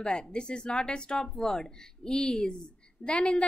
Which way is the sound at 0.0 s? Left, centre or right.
Left.